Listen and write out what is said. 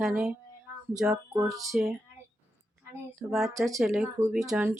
এখানে জব করছে। তো বাচ্চা ছেলে খুবই চঞ্চল।